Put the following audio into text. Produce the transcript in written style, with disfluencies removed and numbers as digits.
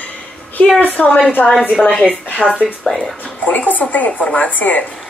Here's how many times Ivana has to explain it. Koliko su te informacije